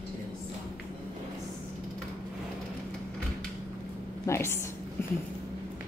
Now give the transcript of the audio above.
Nice.